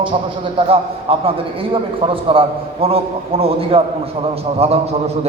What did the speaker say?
সদস্যদের টাকা আপনাদের এইভাবে খরচ করার কোনো অধিকার কোনো সাধারণ সদস্যদের।